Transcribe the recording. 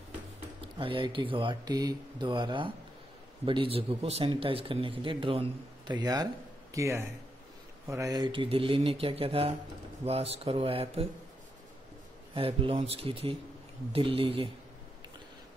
IIT Guwahati द्वारा बड़ी जगहों को सैनिटाइज करने के लिए ड्रोन तैयार किया है। और आईआईटी दिल्ली ने क्या किया था? वास करो ऐप लॉन्च की थी दिल्ली के।